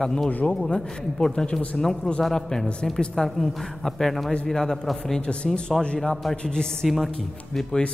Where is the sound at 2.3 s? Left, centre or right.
Centre.